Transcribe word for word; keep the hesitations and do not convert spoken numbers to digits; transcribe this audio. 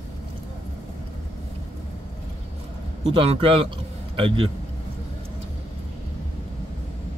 Utána kell egy.